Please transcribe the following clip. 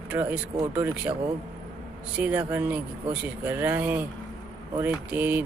इसको auto rickshaw को सीधा करने की कोशिश कर रहा है। और ये तेरी।